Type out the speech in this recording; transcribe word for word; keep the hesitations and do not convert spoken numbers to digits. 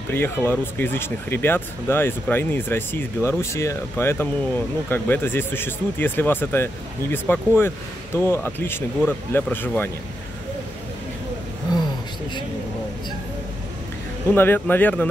Приехало русскоязычных ребят, да, из Украины, из России, из Беларуси, поэтому, ну, как бы это здесь существует. Если вас это не беспокоит, то отличный город для проживания. Что еще мне добавить? Ну, навер- наверное,